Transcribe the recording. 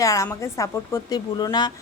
আর আমাকে সাপোর্ট করতে ভুলো না।